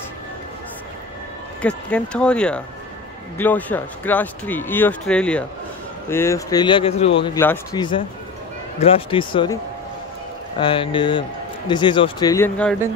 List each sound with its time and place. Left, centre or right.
1.6 s speech: centre
10.6 s speech: centre